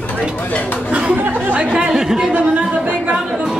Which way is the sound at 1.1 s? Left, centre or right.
Right.